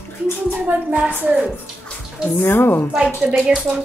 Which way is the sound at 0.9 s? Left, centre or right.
Right.